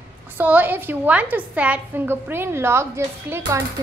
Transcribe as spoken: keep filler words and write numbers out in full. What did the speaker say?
So if you want to set fingerprint lock, just click on